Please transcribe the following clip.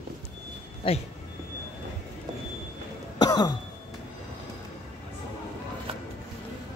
Ay.